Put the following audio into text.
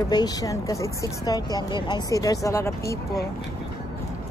Reservation because it's 6:30 and then I see there's a lot of people.